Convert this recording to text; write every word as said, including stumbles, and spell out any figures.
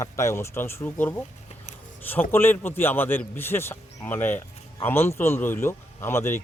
সাতটায় অনুষ্ঠান শুরু করব। সকলের প্রতি আমাদের বিশেষ মানে আমন্ত্রণ রইল আমাদের এই।